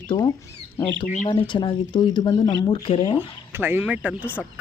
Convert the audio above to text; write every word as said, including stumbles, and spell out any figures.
ತುಂಬಾ ಚೆನ್ನಾಗಿತ್ತು. ಇದು ಬಂದು ನಮ್ಮೂರ ಕೆರೆ. ಕ್ಲೈಮೇಟ್ ಅಂತೂ ಸಕ್ಕ.